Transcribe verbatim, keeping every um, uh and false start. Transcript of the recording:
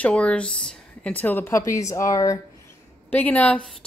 Chores until the puppies are big enough.